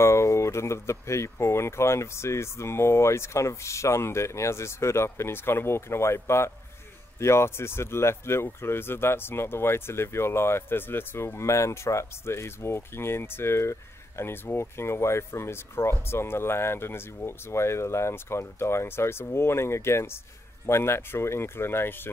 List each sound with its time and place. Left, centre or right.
0.0 s speech: left